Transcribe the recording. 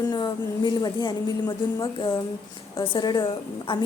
मिलमध्ये आणि मिलमधून मग सरळ आम्ही.